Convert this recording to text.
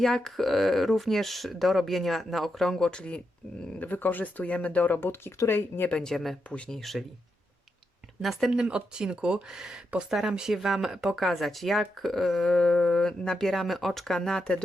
Jak również do robienia na okrągło, czyli wykorzystujemy do robótki, której nie będziemy później szyli. W następnym odcinku postaram się Wam pokazać, jak nabieramy oczka na tę